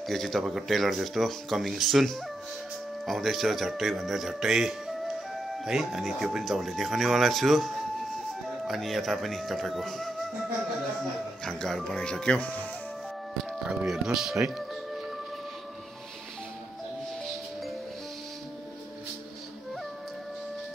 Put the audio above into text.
यो चाहिँ तपाईँको ट्रेलर जस्तो कमिङ सुन आउँदैछ झट्टैभन्दा झट्टै है। अनि त्यो पनि तपाईँलाई देखाउनेवाला छु। अनि यता पनि तपाईँको थाङ्काहरू बनाइसक्यौँ, अब हेर्नुहोस् है।